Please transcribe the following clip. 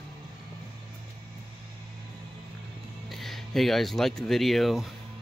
Hey guys, like the video.